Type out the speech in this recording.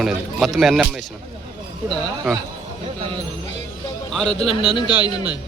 మొత్తం ఎన్ని అమ్మేసిన? కూడా 6 ఎద్దులు అమ్మినాను, ఇంకా 5 ఉన్నాయి.